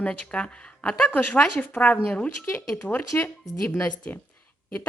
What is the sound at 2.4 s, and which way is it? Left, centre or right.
Speech, left.